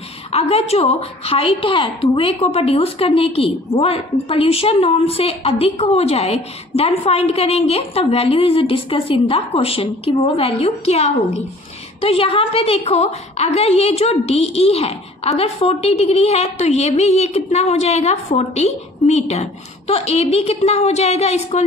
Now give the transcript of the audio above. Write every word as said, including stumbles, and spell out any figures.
अगर जो हाइट है धुएं को प्रोड्यूस करने की वो पोल्यूशन नॉर्म से अधिक हो जाए, then find करेंगे the value is discuss in the question कि वो वैल्यू क्या होगी। तो यहाँ पे देखो, अगर ये जो डी ई है अगर चालीस डिग्री है तो ये भी ये कितना हो जाएगा चालीस मीटर। तो ए बी कितना हो जाएगा, इसको।